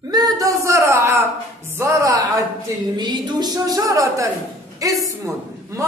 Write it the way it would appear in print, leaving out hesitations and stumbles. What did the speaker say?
ماذا زرع؟ زرع التلميذ شجرة. اسم.